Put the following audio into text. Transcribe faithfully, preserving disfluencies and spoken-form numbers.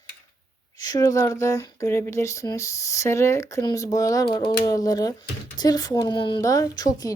Şuralarda görebilirsiniz. Sarı kırmızı boyalar var. Oraları tır formunda çok iyi.